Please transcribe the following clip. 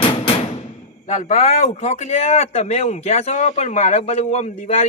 લાલભા, ઉઠો કે લ્યા, તમે ઊંઘ્યા છો પણ મારે બધું આમ દિવાળી.